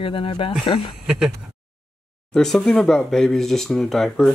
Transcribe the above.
Than our bathroom. There's something about babies just in a diaper.